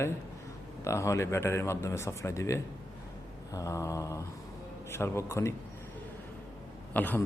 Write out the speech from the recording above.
তাহলে ব্যাটারির মাধ্যমে সাপ্লাই দিবে সার্বক্ষণিক। আলহামদুলিল্লাহ।